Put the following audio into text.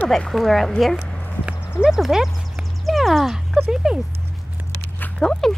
Little bit cooler out here. A little bit. Yeah, go babies. Go on.